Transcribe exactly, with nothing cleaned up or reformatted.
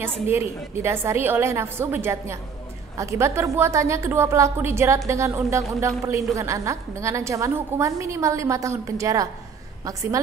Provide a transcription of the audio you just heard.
Sendiri, didasari oleh nafsu bejatnya. Akibat perbuatannya, kedua pelaku dijerat dengan Undang-Undang Perlindungan Anak dengan ancaman hukuman minimal lima tahun penjara, maksimal.